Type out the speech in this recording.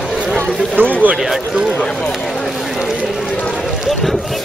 Too good, yeah, too good.